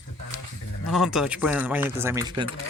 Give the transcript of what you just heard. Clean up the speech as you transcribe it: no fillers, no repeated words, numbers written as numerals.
No, to čipujen, wanieto zajmieć.